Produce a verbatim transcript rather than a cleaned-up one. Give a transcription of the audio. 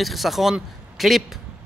חיסכון קליפ.